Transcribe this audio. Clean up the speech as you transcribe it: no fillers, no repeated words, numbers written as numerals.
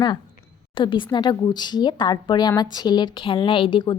না। তো বিছনাটা গুছিয়ে তারপরে আমার ছেলের খেলনা এদিক ওদিক।